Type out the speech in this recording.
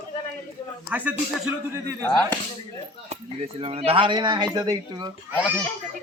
হাইসে দুটো ছিল, দুটো দিয়ে দিয়েছে। দিয়েছিল মানে ধারে না হাইসা দে একটু।